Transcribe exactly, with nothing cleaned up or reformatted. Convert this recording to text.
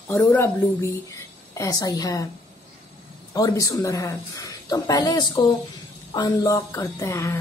Arora blue भी ऐसा ही है और भी सुंदर है। तो हम पहले इसको अनलॉक करते हैं।